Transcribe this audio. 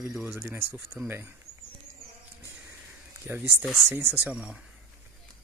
Maravilhoso ali na estufa também. Que a vista é sensacional.